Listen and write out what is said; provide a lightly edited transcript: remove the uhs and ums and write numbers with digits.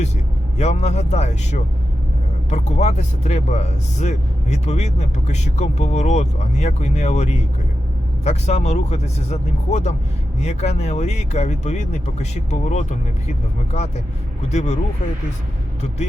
Друзі, я вам нагадаю, що паркуватися треба з відповідним показчиком повороту, а ніякою не аварійкою. Так само рухатися заднім ходом, ніяка не аварійка, а відповідний показчик повороту необхідно вмикати. Куди ви рухаєтесь, туди.